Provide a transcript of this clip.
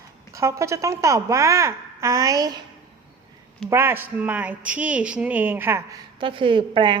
เขาก็จะต้องตอบว่า I brush my teeth นั่นเองค่ะ ก็คือแปรง